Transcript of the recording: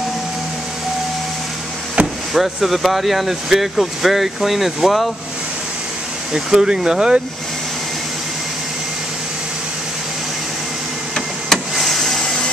Rest of the body on this vehicle is very clean as well, including the hood.